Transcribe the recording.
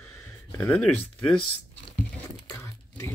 And then there's this. God damn.